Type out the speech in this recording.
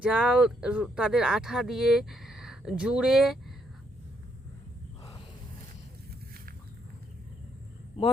জাল তাদের আঠা দিয়ে জুড়ে।